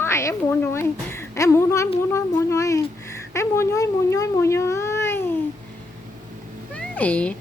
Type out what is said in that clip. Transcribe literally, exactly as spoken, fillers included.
ไอ้หมูน้อยไอ้หมูน้อยหมูน้อยหมูน้อยไอ้หมูน้อยหมูน้อยหมูน้อย ไอ้